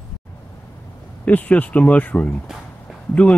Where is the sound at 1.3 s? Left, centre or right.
Centre.